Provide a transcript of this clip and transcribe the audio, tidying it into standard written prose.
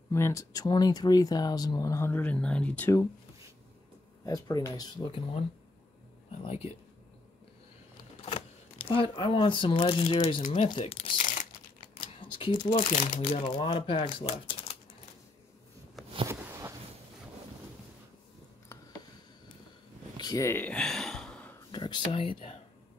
Mint 23,192. That's pretty nice looking one. I like it. But I want some legendaries and mythics. Let's keep looking. We got a lot of packs left. Okay. Dark Side.